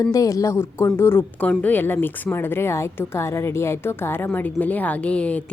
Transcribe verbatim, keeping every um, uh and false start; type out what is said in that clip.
ಮುಂದೆ ಎಲ್ಲ ಹುರ್ಕೊಂಡು ರುಬ್ಕೊಂಡು ಎಲ್ಲ ಮಿಕ್ಸ್ ಮಾಡಿದ್ರೆ ಆಯಿತು, ಖಾರ ರೆಡಿ ಆಯಿತು. ಖಾರ ಮಾಡಿದ್ಮೇಲೆ ಹಾಗೆ.